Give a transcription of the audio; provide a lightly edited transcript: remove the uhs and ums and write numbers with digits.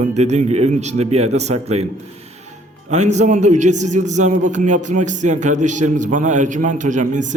Dediğim gibi evin içinde bir yerde saklayın. Aynı zamanda ücretsiz yıldızname bakımı yaptırmak isteyen kardeşlerimiz bana Ercüment Hocam.